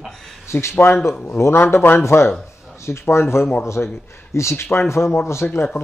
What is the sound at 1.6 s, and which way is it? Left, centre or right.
Speech, left.